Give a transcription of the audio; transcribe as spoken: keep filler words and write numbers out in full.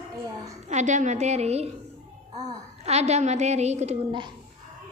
Iya. Ada materi? Ah. Ada materi, ikuti Bunda.